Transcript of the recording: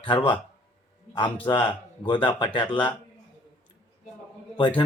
ठरवा. आमचा गोदापाट्यातला पैठण.